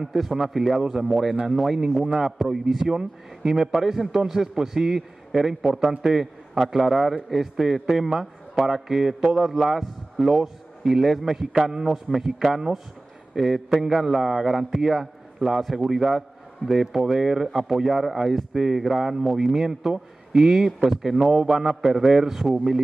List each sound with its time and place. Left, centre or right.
0.0 s a man's voice: centre
13.4 s a man's voice: centre